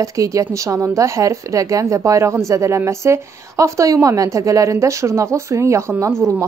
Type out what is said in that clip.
Qeydiyyat nişanında hərf, rəqəm və bayrağın zədələnməsi, avtoyuma məntəqələrində şırnaqlı suyun yaxından vurulması.